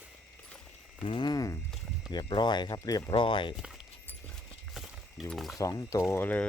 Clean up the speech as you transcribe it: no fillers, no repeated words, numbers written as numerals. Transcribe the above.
เรียบร้อยครับ เรียบร้อย อยู่สองตัวเลย